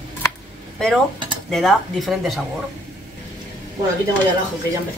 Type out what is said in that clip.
Pero le da diferente sabor. Bueno, aquí tengo ya el ajo que ya empezó.